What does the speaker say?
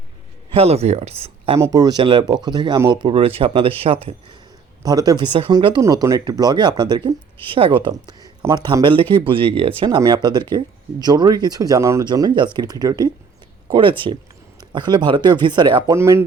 Hello viewers, আমি অপূর্ব চ্যানেলের পক্ষ থেকে আমি অপূর্ব রয়েছি আপনাদের সাথে। ভারতীয় ভিসা সংক্রান্ত নতুন একটি ব্লগে আপনাদেরকে স্বাগতম। আমার থাম্বনেল দেখেই বুঝে গিয়েছেন আমি আপনাদেরকে জরুরি কিছু জানানোর জন্যই আজকের ভিডিওটি করেছি। আসলে ভারতীয় ভিসার অ্যাপয়েন্টমেন্ট।